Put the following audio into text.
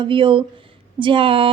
આવ્યો. જા.